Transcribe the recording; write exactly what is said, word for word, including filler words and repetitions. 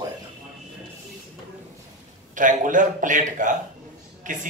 Triangular plate का किसी।